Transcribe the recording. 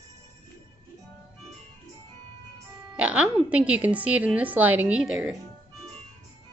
Yeah, I don't think you can see it in this lighting either.